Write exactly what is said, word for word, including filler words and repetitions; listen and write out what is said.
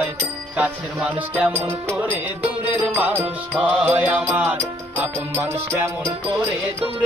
কাছের মানুষ কেমন করে দূরের মানুষ হয়, আমার আপন মানুষ কেমন করে দূরে।